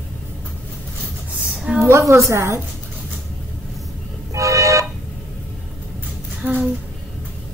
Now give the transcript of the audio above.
So, What was that?